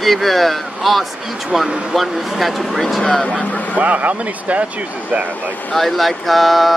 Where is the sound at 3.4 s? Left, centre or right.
Left.